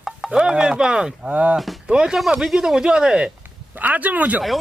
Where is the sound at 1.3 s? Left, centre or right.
Right.